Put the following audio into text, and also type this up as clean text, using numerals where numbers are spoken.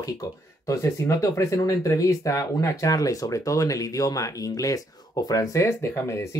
Entonces, si no te ofrecen una entrevista, una charla y sobre todo en el idioma inglés o francés, déjame decir.